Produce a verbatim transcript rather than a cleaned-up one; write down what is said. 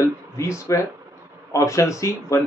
V square, option C one.